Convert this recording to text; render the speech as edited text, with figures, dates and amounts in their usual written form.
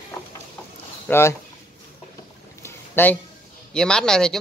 Rồi. Đây, dĩa mát này thì chúng.